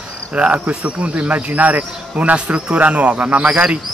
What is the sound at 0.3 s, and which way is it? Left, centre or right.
A man's voice, right.